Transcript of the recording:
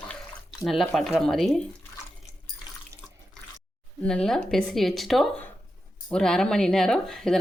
நல்லா படுற மாதிரி நல்லா பெசரி வச்சுட்டோம். ஒரு அரை மணி நேரம் இதை.